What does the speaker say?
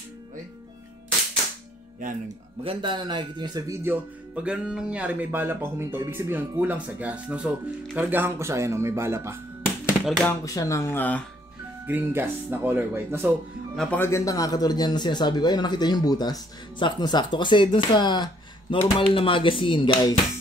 Okay? Yan. Maganda na nakikita nyo sa video. Pag ganun nangyari, may bala pa huminto. Ibig sabihin, kulang sa gas. No? So, kargahan ko siya. Ayan, oh, may bala pa. Kargahan ko siya ng green gas na color white. No? So, napakaganda nga, katulad yan na sinasabi ko. Ayun, nakita niyo yung butas. Saktong-sakto. Kasi dun sa normal na magazine, guys.